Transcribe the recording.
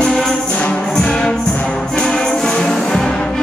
(no speech)